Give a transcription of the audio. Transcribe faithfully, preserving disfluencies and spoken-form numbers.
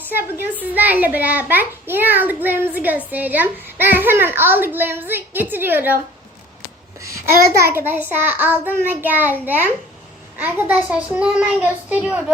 Bugün sizlerle beraber yeni aldıklarımızı göstereceğim. Ben hemen aldıklarımızı getiriyorum. Evet arkadaşlar, aldım ve geldim. Arkadaşlar, şimdi hemen gösteriyorum.